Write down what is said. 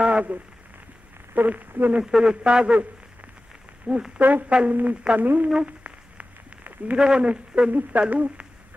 Por quienes he dejado gustosa en mi camino, jirones de mi salud.